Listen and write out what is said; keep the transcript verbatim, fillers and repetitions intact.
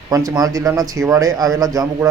પંચમહાલ જિલ્લાના છેવાડે આવેલા જાંબુઘોડા.